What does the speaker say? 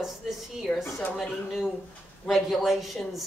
This year, so many new regulations.